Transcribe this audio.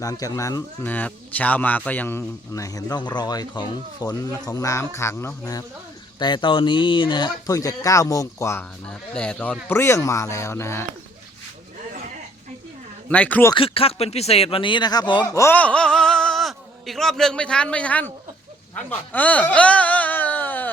หลังจากนั้นนะครับเช้ามาก็ยังนะเห็นร่องรอยของฝนของน้ำขังเนาะนะครับ แต่ตอนนี้นะฮะเพิ่งจะ9โมงกว่านะครับแดดร้อนเปรี้ยงมาแล้วนะฮะ ในครัวคึกคักเป็นพิเศษวันนี้นะครับผมโอ้โห อีกรอบหนึ่งไม่ทันไม่ทัน ทันบ่ เออเออเออ